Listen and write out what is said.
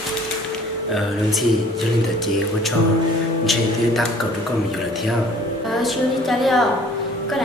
Lần gì cho nên là chị có cho chị thì ta cầu được con mình là theo. Chiều đi cha liao.